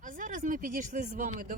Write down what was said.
А зараз ми підійшли з вами до